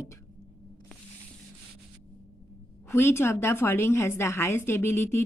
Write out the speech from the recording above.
Which of the following has the highest ability